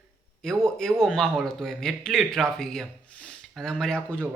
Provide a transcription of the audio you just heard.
એવો એવો માહોલ હતો એમ, એટલી ટ્રાફિક એમ. અને અમારે આખું જો.